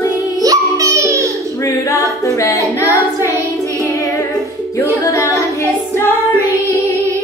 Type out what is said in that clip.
Yippee! Rudolph the red-nosed reindeer, you'll go down in history.